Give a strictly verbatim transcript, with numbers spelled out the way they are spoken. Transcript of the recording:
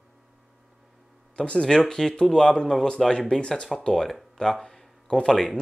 Então vocês viram que tudo abre numa velocidade bem satisfatória, tá? Como eu falei,